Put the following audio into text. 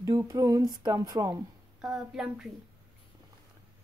Do prunes come from? A plum tree.